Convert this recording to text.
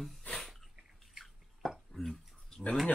Ganun.